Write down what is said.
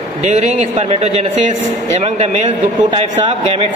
During spermatogenesis among the males, two types of gametes.